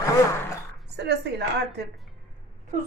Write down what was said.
Sırasıyla artık.